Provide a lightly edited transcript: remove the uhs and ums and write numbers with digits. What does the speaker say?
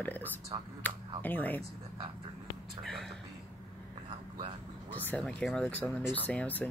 It is. Anyway, just how my camera looks on the new Samsung.